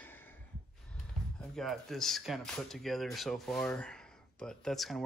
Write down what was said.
I've got this kind of put together so far, but that's kind of